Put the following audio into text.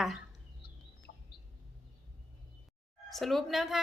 สรุปแนวทา